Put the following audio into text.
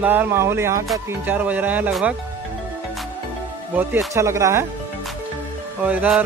माहौल यहाँ का, 3-4 बज रहे हैं लगभग, बहुत ही अच्छा लग रहा है। और इधर।